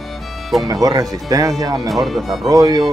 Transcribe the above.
Con mejor resistencia, mejor desarrollo.